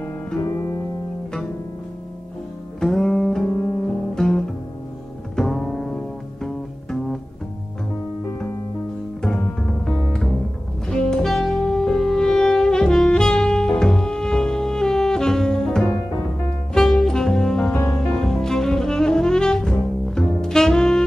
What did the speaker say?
(no speech)